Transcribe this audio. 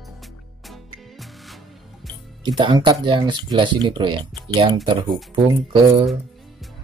Kita angkat yang sebelah sini bro ya, yang terhubung ke